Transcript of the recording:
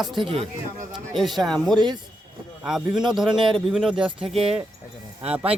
থেকে এই মরিচ বিভিন্ন ধরনের বিভিন্ন দেশ থেকে।